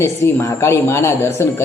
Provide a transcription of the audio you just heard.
શ્રી મહાકાળી માના દર્શન.